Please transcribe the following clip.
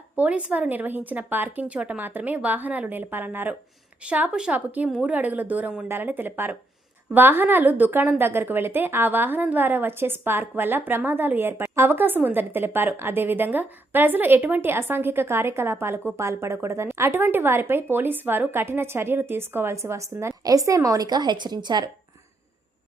Police వారు నిర్వహించిన parking చోట మాత్రమే వాహనాలు నిలపాలన్నారు. షాపు షాపుకి 3 అడుగుల దూరం ఉండాలని తెలిపారు. వాహనాలు దుకాణం దగ్గరకు వెళితే ఆ వాహనం ద్వారా వచ్చే స్పార్క్ వల్ల ప్రమాదాలు ఏర్పడే అవకాశం ఉందని తెలిపారు. అదేవిధంగా ప్రజలు ఎటువంటి అసాంఘిక కార్యకలాపాలకు పాల్పడకూడదని, అటువంటి వారిపై పోలీసు వారు కఠిన చర్యలు తీసుకోవాల్సి వస్తుందని ఎస్ఐ మౌనిక హెచ్చరించారు.